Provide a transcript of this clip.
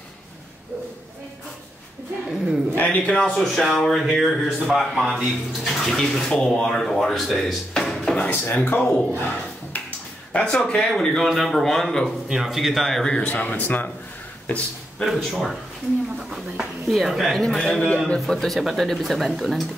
And you can also shower in here. Here's the bak mandi. You keep it full of water, the water stays nice and cold. That's okay when you're going number one, but if you get diarrhea or something, it's not, it's a bit of a chore. Ini yang mau tak perbaiki. Iya, ini makanya diambil foto, siapa tahu dia bisa bantu nanti.